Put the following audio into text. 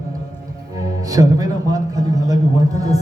शर्मेनं मान खाली घालावी वाटत.